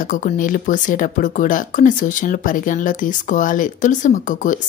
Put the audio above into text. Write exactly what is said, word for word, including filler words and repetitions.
మొక్కకు నీళ్లు పోసేటప్పుడు కూడా కొన్ని సూచనలు పరిగణలో తీసుకోవాలి. తులసి మొక్కకు.